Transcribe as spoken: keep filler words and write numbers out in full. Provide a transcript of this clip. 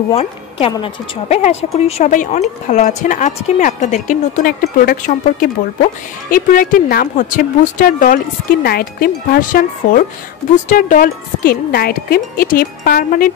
One, কেমন আছেন সবাই? আশা করি সবাই অনেক ভালো আছেন। আজকে আমি আপনাদেরকে নতুন একটা প্রোডাক্ট সম্পর্কে বলবো। এই প্রোডাক্টের নাম হচ্ছে Booster Doll Skin Night Cream version four. Booster Doll Skin Night Cream এটি পার্মানেন্ট।